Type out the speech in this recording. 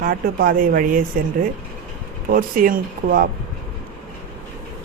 காட்டுப்பாதை வழியே சென்று போர்சியுங்குலா.